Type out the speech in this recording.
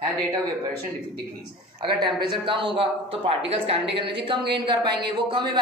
And rate of evaporation decrease. अगर temperature कम होगा तो particles kinetic energy कम gain कर पाएंगे, वो कम।